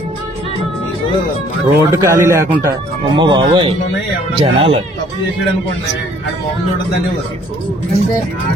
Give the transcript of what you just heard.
Road ఖాళీ లేకుండా. అమ్మ బాబోయ్, జనాలు. తప్పు చేసాడు అనుకోండి, ఆడ మొహం చూడొద్దని. అంతే.